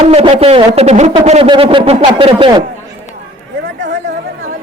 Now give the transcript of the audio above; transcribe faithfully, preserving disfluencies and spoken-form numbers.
থেকে অত্যন্ত গুরুত্বপূর্ণ জায়গায় লাভ করেছে।